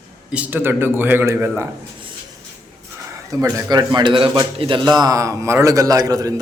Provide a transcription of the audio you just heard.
ಇಷ್ಟು ದೊಡ್ಡ ಗುಹೆಗಳು ಇವೆಲ್ಲ. ತುಂಬ ಡೆಕೋರೇಟ್ ಮಾಡಿದ್ದಾರೆ. ಬಟ್ ಇದೆಲ್ಲ ಮರಳುಗಲ್ಲಾಗಿರೋದ್ರಿಂದ.